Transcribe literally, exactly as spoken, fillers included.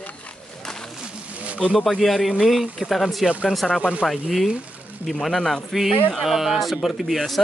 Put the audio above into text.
Untuk pagi hari ini kita akan siapkan sarapan pagi, di mana Nafi uh, seperti biasa.